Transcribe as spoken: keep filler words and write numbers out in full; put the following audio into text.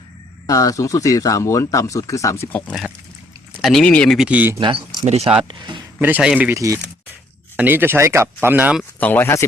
อ่าสูงสุด สี่สิบสาม โวลต์ ต่ำสุดคือ สามสิบหก นะครับ อันนี้ไม่มี M P P T นะ ไม่ได้ชาร์จ ไม่ได้ใช้ M P P T อันนี้จะใช้กับปั๊มน้ำ สองร้อยห้าสิบ